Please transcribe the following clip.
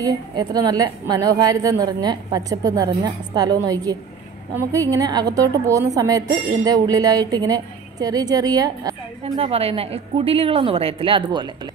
എത്ര നല്ല മനോഹാരിത നിറഞ്ഞ പച്ചപ്പ് നിറഞ്ഞ സ്ഥലവും നോക്കി. നമുക്ക് ഇങ്ങനെ അകത്തോട്ട് പോകുന്ന സമയത്ത് ഇതിന്റെ ഉള്ളിലായിട്ട് ഇങ്ങനെ ചെറിയ ചെറിയ എന്താ പറയുന്നത് കുടിലുകളെന്ന് പറയത്തില്ല, അതുപോലെ.